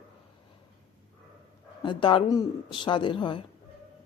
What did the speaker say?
দারুণ স্বাদের হয়।